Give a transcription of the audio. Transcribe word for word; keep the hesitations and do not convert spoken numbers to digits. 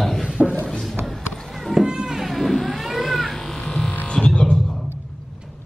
Please come. Sujit also come.